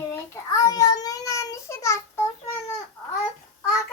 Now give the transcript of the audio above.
Evet. Ayağının annesi Osman'ın.